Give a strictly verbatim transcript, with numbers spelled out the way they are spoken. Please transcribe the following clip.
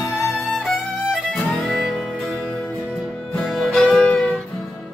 (no speech)